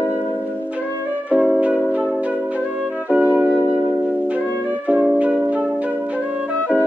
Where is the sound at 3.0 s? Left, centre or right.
Right.